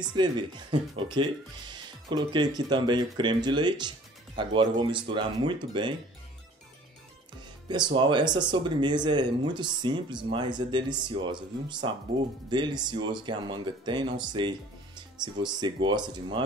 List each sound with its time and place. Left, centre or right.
0.1 s speech: centre
7.6 s speech: centre